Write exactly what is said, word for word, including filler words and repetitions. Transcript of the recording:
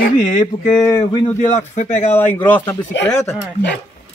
Adivinhei, porque eu vi no dia lá que foi pegar lá em Grosso na bicicleta.